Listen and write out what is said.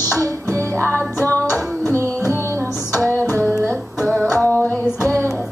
Shit that I don't mean. I swear the liquor always gets.